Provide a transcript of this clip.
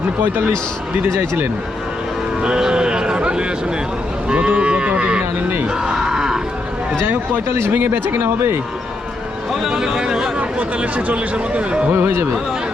আপনি 45 দিতে চাইছিলেন, গত হাটে কিনে আনেননি। যাই হোক, 45 ভেঙে বেচা কিনা হবে, 45-40-এর মধ্যে হয়ে যাবে।